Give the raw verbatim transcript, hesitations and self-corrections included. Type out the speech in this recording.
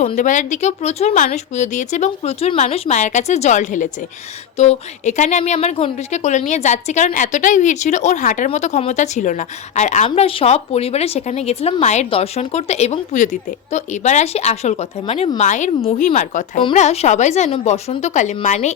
সন্ধেবেলার দিকেও প্রচুর মানুষ পুজো দিয়েছে এবং প্রচুর মানুষ মায়ের কাছে জল ঢেলেছে। তো এখানে আমি আমার ঘন্টুসকে কোলে নিয়ে যাচ্ছি, কারণ এতটাই ভিড় ছিল ওর হাঁটার মতো ক্ষমতা ছিল না। আর আমরা সব পরিবারে সেখানে গেছিলাম মায়ের দর্শন করতে এবং পুজো দিতে। তো এবার আসি আসল কথায়, মানে মায়ের মহিমার কথা। তোমরা সবাই জানো বসন্তকালে মানে